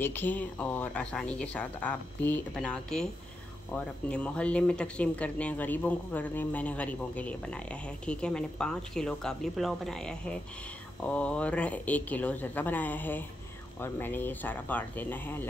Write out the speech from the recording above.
देखें और आसानी के साथ आप भी बना के और अपने मोहल्ले में तकसीम कर दें, गरीबों को कर दें। मैंने गरीबों के लिए बनाया है, ठीक है। मैंने 5 किलो काबुली पुलाव बनाया है और 1 किलो ज़र्दा बनाया है और मैंने ये सारा बांट देना है।